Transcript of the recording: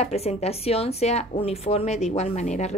La presentación sea uniforme de igual manera.